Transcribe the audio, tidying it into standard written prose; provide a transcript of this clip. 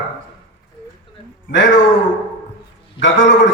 నేను గతంలో కూడా.